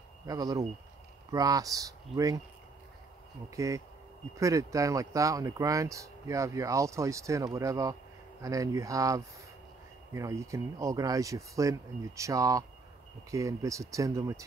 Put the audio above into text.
We have a little brass ring, okay. You put it down like that on the ground, you have your Altoids tin or whatever, and then you have, you know, you can organize your flint and your char, okay, and bits of tinder material.